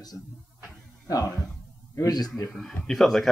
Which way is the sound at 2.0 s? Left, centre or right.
Left.